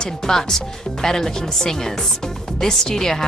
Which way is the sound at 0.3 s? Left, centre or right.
Centre.